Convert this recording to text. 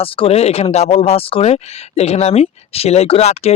করে এখানে ডাবল ভাঁজ করে এখানে আমি সেলাই করে আটকে।